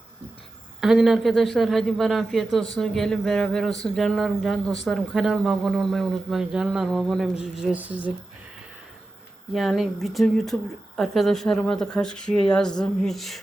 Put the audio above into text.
Hadi arkadaşlar, hadi bana afiyet olsun. Gelin beraber olsun. Canlarım, can dostlarım, kanalıma abone olmayı unutmayın. Canlarım, abonemiz ücretsizdir. Yani bütün YouTube arkadaşlarıma da kaç kişiye yazdım hiç.